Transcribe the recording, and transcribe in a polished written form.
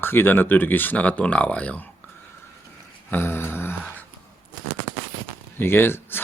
크기 전에 또 이렇게 신화가 또 나와요. 이게.